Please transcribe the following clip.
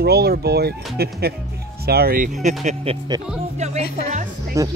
Roller boy. Sorry. Moved away for us. Thank you.